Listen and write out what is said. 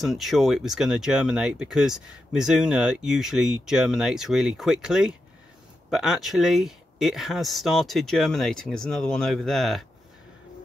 Wasn't sure it was going to germinate because Mizuna usually germinates really quickly, but actually it has started germinating. There's another one over there.